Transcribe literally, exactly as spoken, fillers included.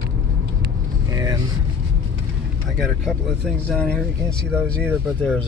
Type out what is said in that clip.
And I got a couple of things down here. You can't see those either, but there's